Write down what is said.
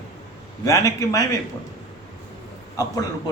వెనక్కి మాయమైపోతుంది. అప్పుడు అనుకో.